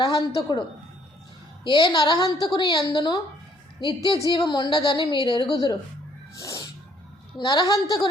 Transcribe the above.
నరహంతకుడు. ఏ నరహంతకుని యందును నిత్య జీవం ఉండదని మీరు ఎరుగుదురు. నరహంతకుని.